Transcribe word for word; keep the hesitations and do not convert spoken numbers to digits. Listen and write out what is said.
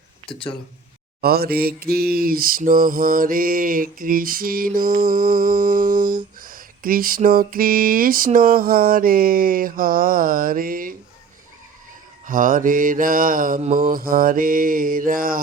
তো চলো। হরে কৃষ্ণ হরে কৃষ্ণ কৃষ্ণ কৃষ্ণ হরে হরে, হরে রাম হরে রাম।